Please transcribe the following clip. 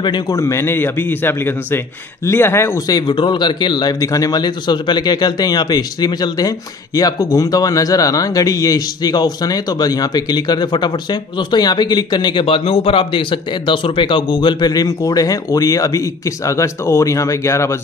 Redeem code मैंने अभी इस एप्लीकेशन से लिया है, उसे विड्रॉल करके लाइव दिखाने वाले। तो सबसे पहले क्या करते हैं, यहाँ पे हिस्ट्री में चलते हैं। ये आपको घूमता हुआ नजर आ रहा है घड़ी, ये हिस्ट्री का ऑप्शन है, तो बस यहाँ पे क्लिक कर दे फटाफट से। दोस्तों यहाँ पे क्लिक करने के बाद में ऊपर आप देख सकते हैं 10 रुपए का गूगल पे रिडीम कोड है और ये अभी 21 अगस्त और यहाँ पे 11 बज।